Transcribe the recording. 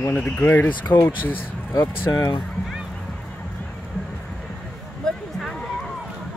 One of the greatest coaches uptown.